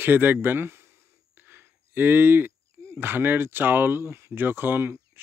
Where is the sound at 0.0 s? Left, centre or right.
Right.